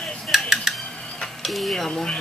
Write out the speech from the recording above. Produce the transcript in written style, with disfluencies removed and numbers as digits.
Y vamos.